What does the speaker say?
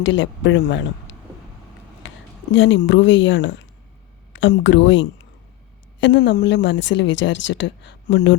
എപ്പോഴും വേണം. ഞാൻ ഇമ്പ്രൂവ് ചെയ്യാണ്, I am growing എന്ന് നമ്മൾ മനസ്സിൽ വിചാരിച്ചിട്ട് മുന്നോട്ട്.